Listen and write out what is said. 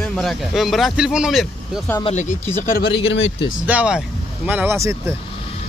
11 aka. 11. Telefon nomer? 91 241 20 30. Давай. Mana Lacetti.